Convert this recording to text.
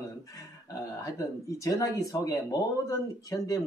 하여튼 이 전화기 속에 모든 현대.